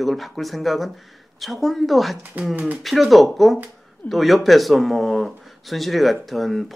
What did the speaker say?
바꿀 생각은 조금도 필요도 없고 또 옆에서 뭐 순실이 같은.